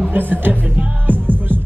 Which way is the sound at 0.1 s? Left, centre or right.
Right.